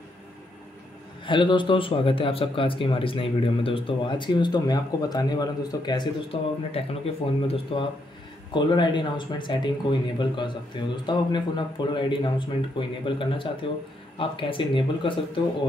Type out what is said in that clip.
Hello दोस्तों, स्वागत है आप सबका आज की हमारी इस नई वीडियो में। दोस्तों आज की दोस्तों मैं आपको बताने वाला हूँ दोस्तों कैसे दोस्तों आप अपने टेक्नो के फ़ोन में दोस्तों आप caller ID announcement setting को इनेबल कर सकते हो। दोस्तों आप अपने फ़ोन में caller ID announcement को इनेबल करना चाहते हो, आप कैसे इनेबल कर सकते हो।